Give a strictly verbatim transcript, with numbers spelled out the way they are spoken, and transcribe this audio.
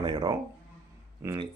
இடம்.